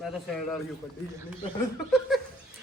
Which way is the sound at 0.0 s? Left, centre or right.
Centre.